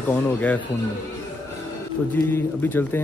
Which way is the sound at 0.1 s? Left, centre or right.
Centre.